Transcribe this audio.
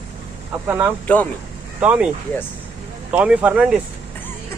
आपका नाम? Tommy. Tommy. Yes. Tommy Fernandes.